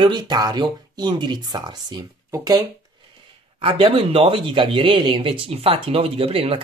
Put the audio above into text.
Prioritario indirizzarsi, ok? Abbiamo il 9 di Gabriele, invece, infatti il 9 di Gabriele è una